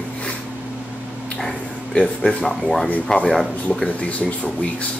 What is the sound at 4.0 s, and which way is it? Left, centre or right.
Speech, left.